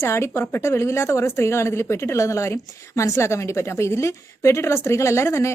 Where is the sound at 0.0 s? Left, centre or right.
Left.